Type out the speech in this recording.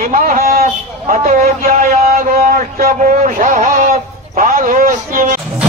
ఇమః అతోధ్యాయాగోష్ట పురుషః పాదోస్య.